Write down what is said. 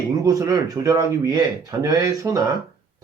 인구수를 조절하기 위해 자녀의 수나.